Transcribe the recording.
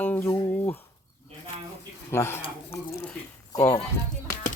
อยู่ นะ ก็